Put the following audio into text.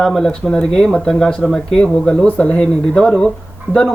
ರಾಮ ಲಕ್ಷ್ಮಣರಿಗೆ ಮತಂಗಾಶ್ರಮಕ್ಕೆ ಹೋಗಲು ಸಲಹೆ ನೀಡಿದವರು.